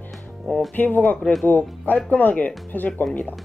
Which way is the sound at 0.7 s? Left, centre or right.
Left.